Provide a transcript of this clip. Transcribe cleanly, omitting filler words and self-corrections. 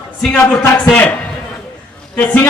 Singapore থাকছে।